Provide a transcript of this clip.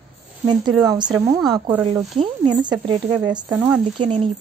మెంతులు అవసరము ఆ కూరల్లోకి నేను సెపరేట్గా వేస్తాను. అందుకే నేను.